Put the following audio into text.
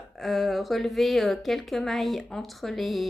Relever quelques mailles entre les